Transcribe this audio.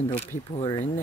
Though people are in